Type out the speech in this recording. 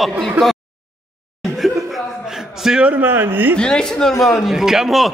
Jsi normální? Ty nejsi normální, vole. Kamo.